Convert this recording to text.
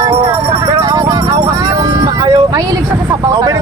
Pero ako kasi yung ayaw. Mahilig siya sa sabaw Oh, talaga.